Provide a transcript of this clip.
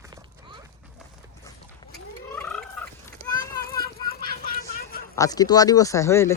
आज कितवा दिवस आहे होय?